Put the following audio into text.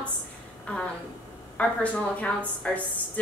Our personal accounts are still.